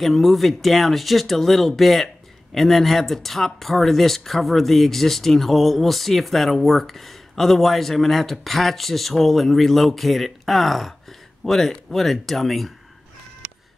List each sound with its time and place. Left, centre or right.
0.0 s speech: centre